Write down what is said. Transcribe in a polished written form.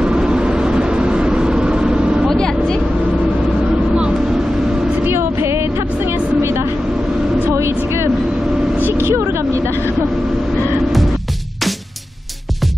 어디 앉지? 드디어 배에 탑승했습니다. 저희 지금 시키오르 갑니다.